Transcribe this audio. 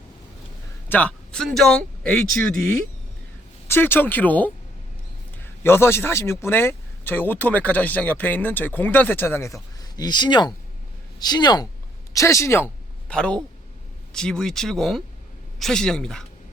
자, 순정 HUD 7000km 6시 46분에 저희 오토메카 전시장 옆에 있는 저희 공단 세차장에서 이 신형, 최신형 바로 GV70 최신형입니다.